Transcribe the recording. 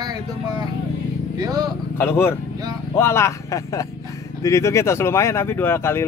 Itu mah. Yuk. Kaluhur. Ya. Oh alah. Jadi itu kita lumayan tapi dua kali.